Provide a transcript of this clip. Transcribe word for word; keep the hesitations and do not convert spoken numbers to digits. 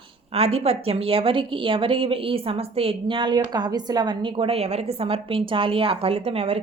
ఆధిపత్యం ఎవరికి ఎవరి ఈ సమస్త యజ్ఞాల యొక్క హవిస్సులు అవన్నీ కూడా ఎవరికి సమర్పించాలి, ఆ ఫలితం ఎవరికి.